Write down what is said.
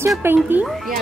Your painting? Yeah.